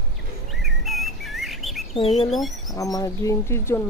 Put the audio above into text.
হয়ে গেল আমার গ্রিন টির জন্য।